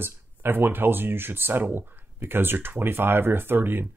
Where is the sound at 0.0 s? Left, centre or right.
Right.